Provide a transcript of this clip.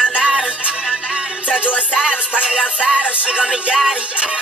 Matter. Turn to a savage, pocket got fatter, she gon' be daddy.